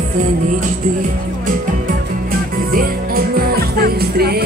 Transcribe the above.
Мечты, где однажды.